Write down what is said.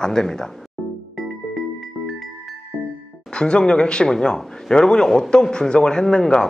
안 됩니다. 분석력의 핵심은요, 여러분이 어떤 분석을 했는가.